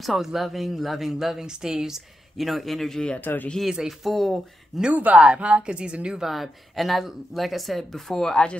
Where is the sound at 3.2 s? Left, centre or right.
Left.